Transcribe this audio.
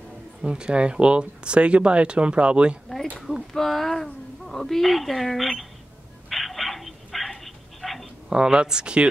Okay, well, say goodbye to him probably. Bye, Koopa. I'll be there. Oh, that's cute.